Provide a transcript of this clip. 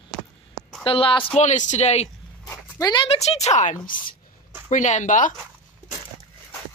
The last one is today. Remember two times. Remember.